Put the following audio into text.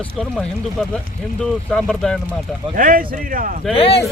చేసుకొని మన హిందూ సాంప్రదాయం అన్నమాట. జై శ్రీరామ్. జై.